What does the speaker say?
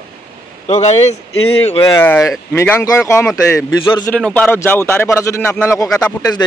তো গাইজ, ই মৃগাংকই কমতে ব্ৰিজৰ যদি নোপাৰত যাওঁ, তাৰে পৰা যদি আপোনালোকক এটা ফুটেজ।